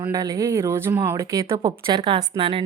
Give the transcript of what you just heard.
ఉండాలి. ఈరోజు మామిడికాయతో పప్పుచారు కాస్తున్నానండి.